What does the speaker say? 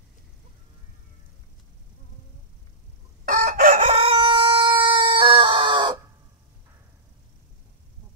(no speech)